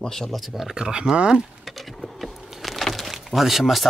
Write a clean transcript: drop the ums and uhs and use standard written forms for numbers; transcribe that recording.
ما شاء الله تبارك الرحمن. وهذه شماسة.